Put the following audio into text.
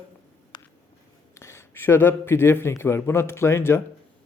Şurada PDF linki var. Buna tıklayınca